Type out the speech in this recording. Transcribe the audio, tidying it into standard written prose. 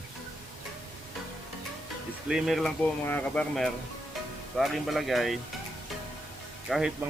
Disclaimer lang po mga kaparmer, sa aking palagay, kahit mga